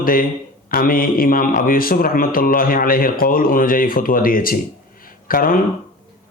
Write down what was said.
মধ্যে আমি ইমাম আবু ইউসুফ রহমতুল্লাহ আলাইহির কওল অনুযায়ী ফতোয়া দিয়েছি, কারণ।